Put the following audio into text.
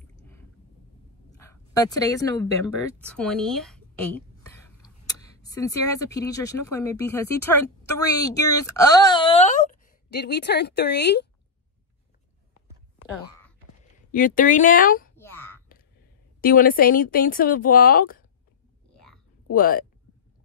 But today is November 28th. Cincere has a pediatrician appointment because he turned 3 years old. Did we turn 3? Oh. You're 3 now? Yeah. Do you want to say anything to the vlog? Yeah. What?